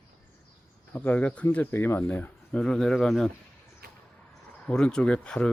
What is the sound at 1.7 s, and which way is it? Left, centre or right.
Speech, left.